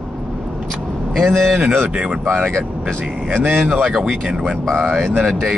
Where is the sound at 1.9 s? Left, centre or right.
Right.